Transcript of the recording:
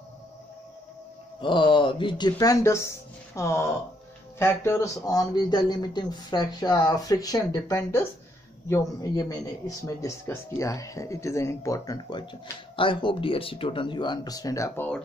Which depends, factors on which the limiting friction depends, जो ये मैंने इसमें discuss किया है। It is an important question. I hope, dear students, you understand about.